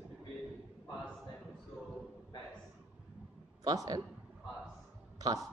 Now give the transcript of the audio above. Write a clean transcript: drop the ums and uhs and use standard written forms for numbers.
Between fast and also pass. Fast and? Pass. Pass.